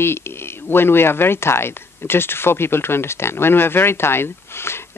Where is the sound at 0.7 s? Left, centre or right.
Left.